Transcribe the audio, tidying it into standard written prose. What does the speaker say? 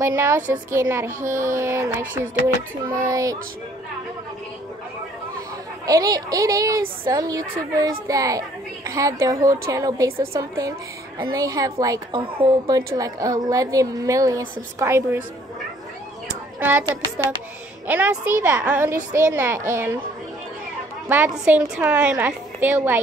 But now it's just getting out of hand. Like, she's doing it too much. And it is some YouTubers that have their whole channel based on something, and they have like a whole bunch of like 11 million subscribers, all that type of stuff. And I see that. I understand that. But at the same time, I feel like